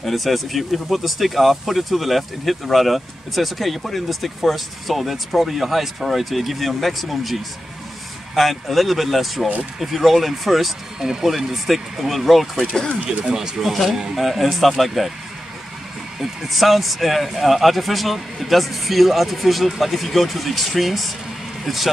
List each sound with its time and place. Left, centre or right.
0.0 s speech: centre
8.4 s speech: centre
11.0 s speech: centre
11.2 s speech: centre
12.5 s speech: centre
13.0 s speech: right
13.3 s speech: centre
16.2 s speech: centre